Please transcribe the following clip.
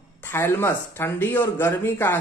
Thalamus ठंडी और गर्मी का।